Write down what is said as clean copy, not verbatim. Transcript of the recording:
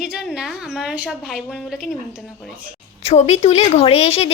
জন না, আমার সব ভাই বোনগুলোকে নিমন্ত্রণ করেছি। ছবি তুলে ঘরে এসে।